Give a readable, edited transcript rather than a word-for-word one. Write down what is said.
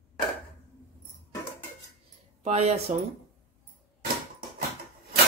பாயாசம்.